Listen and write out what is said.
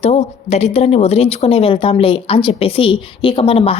దరిద్రాన్ని వదిలించుకునే వెళ్తాంలే అని చెప్పేసి ఇక మన.